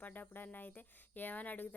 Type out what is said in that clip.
పడ్డప్పుడన్నా అయితే ఏమని అడుగుతారు.